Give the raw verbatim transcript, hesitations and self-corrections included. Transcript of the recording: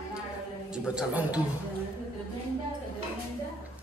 ଯିବା ଚାଲନ୍ତୁ।